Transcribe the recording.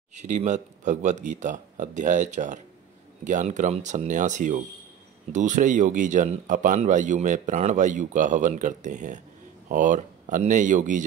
श्रीमद् भगवद गीता अध्याय 4 ज्ञानक्रम संन्यास योग। दूसरे योगी जन अपान वायु में प्राण वायु का हवन करते हैं और अन्य योगी।